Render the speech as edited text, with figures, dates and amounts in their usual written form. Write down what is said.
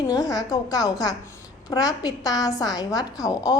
เนื้อหาเก่าๆค่ะ พระปิดตาสายวัดเขาอ้อ